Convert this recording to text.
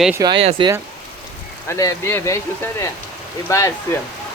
ભેંસો અહીંયા છે અને બે ભેંસો છે ને એ બહાર છે.